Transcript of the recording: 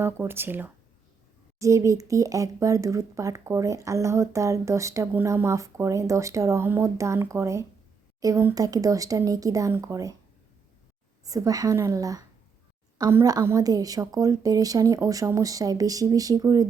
করছিল। যে ব্যক্তি একবার দুরূদ পাঠ করে, আল্লাহ তার 10টা গুনাহ মাফ করে, 10টা রহমত দান করে এবং তাকে 10টা নেকি দান করে। সুবহানাল্লাহ। আমরা আমাদের সকল পেরেশানি ও সমস্যায় বেশি বেশি করে।